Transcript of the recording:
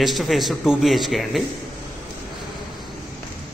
West face 2 BHK అండి.